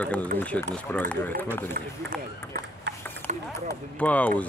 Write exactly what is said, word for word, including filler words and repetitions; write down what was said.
Как она замечательно справа играет. Смотрите. Пауза.